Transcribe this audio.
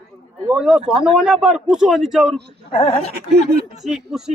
ஐயோ, சொன்ன உடனே பாரு குசு வந்துச்சு அவருக்கு. குசி குசி.